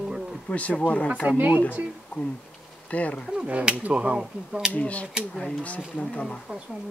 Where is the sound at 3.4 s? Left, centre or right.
Right.